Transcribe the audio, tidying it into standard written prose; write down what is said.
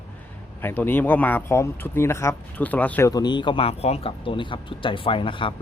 แผงตัวนี้มันก็มาพร้อมชุดนี้นะครับ ชุดโซลาร์เซลล์ตัวนี้ก็มาพร้อมกับตัวนี้ครับชุดจ่ายไฟนะครับ